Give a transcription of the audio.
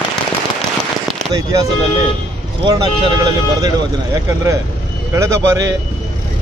ಇತಿಹಾಸದಲ್ಲಿ ಸುವರ್ಣಾಕ್ಷರಗಳಲ್ಲಿ ಬರೆದಿಡುವ ದಿನ. ಯಾಕಂದರೆ ಕಳೆದ ಬಾರಿ